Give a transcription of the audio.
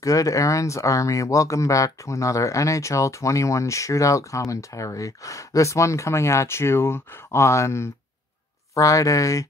Good Aaron's Army? Welcome back to another NHL 21 Shootout commentary. This one coming at you on Friday,